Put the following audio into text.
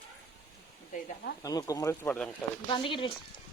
నమ్మి కుమ్మరించి పడదాం సరే. బందగిరి.